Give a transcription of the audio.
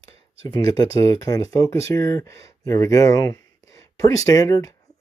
So if we can get that to kind of focus here. There we go. Pretty standard.